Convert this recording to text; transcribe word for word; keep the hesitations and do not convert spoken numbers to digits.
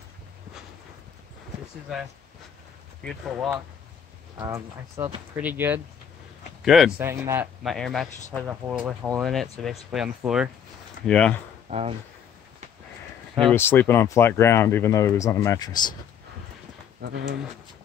This is a beautiful walk. Um, I slept pretty good. Good. Saying that my air mattress has a hole, hole in it, so basically on the floor. Yeah. Um, he was sleeping on flat ground, even though he was on a mattress. Um,